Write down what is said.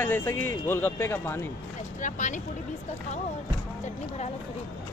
जैसे कि गोलगप्पे का पानी। एक्स्ट्रा पानी पूरी 20 का खाओ और चटनी भरा लो फ्री।